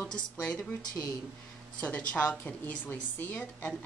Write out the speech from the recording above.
Display the routine so the child can easily see it and